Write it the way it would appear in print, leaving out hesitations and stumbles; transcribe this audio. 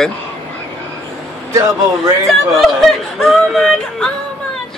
Double rainbow. Double. Oh my god. Oh my.